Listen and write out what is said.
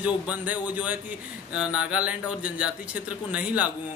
जो उपबंध है वो जो है कि नागालैंड और जनजाति क्षेत्र को नहीं लागू।